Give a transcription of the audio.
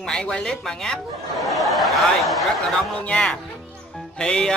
Mày quay clip mà ngáp. Rồi, rất là đông luôn nha. Thì.